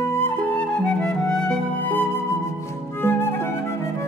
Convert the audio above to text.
(no speech)